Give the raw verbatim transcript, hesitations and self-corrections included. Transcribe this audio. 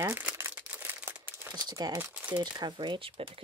Just to get a good coverage, but because